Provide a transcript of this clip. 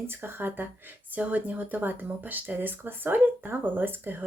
Хата. Сьогодні готуватиму паштет із квасолі та волоський горіх.